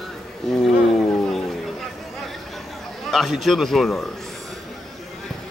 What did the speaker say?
O Argentino Júnior.